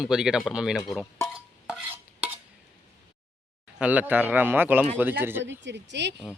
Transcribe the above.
கொதிக்கட்டும், அப்புறமா மீனை போடும். நல்லா தரமாக குழம்பு கொதிச்சிருச்சு. கொதிச்சிருச்சு.